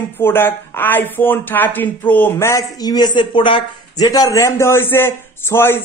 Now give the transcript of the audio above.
Product iPhone 13 Pro Max US এর product, যেটার RAM দেওয়া হয়েছে 6।